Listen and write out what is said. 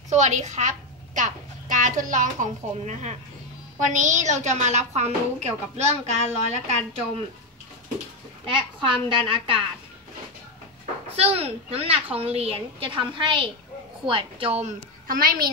สวัสดีครับกับการทดลองของผมนะฮะ วันนี้เราจะมารับความรู้เกี่ยวกับเรื่องการลอยและการจม และความดันอากาศ ซึ่งน้ำหนักของเหรียญจะทำให้ขวดจมทำให้มี